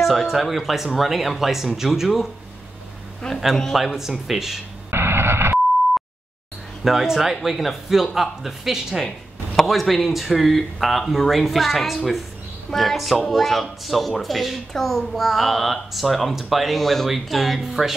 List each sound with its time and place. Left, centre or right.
0.3 s speech: centre
3.2 s a man's voice: centre
3.7 s speech: centre
4.9 s radio: right
6.8 s speech: centre